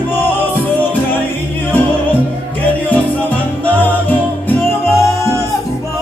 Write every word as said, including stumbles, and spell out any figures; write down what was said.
Hermoso cariño que Dios ha mandado no más.